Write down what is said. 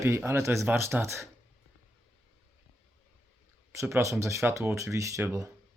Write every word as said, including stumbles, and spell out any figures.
Ale to jest warsztat. Przepraszam za światło oczywiście, bo